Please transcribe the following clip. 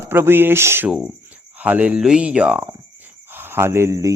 Prabhu Yeshu. Hallelujah, hallelujah.